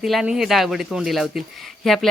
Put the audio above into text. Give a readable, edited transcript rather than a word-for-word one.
आणि हे डाळवडे तोंडी लावतील. हे आपल्या.